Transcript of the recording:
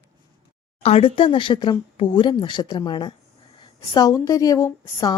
അടുത്ത നക്ഷത്രം പൂരം നക്ഷത്രമാണ്. സൗന്ദര്യവും